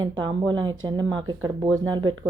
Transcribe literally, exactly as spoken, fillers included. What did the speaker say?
నేను తాంబూలం ఇచ్చాను. మాకు ఇక్కడ భోజనాలు పెట్టుకో.